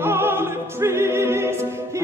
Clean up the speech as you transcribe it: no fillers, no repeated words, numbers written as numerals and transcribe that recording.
Olive trees.